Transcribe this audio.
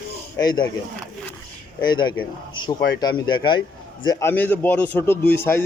এই দেখেন, এই দেখেন সুপারিটা আমি দেখাই যে আমি এই যে বড় ছোট দুই সাইজ।